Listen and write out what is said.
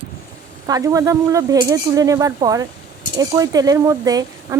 কাজু বাদামগুলো ভেজে তুলে নেবার পর একই তেলের মধ্যে আমি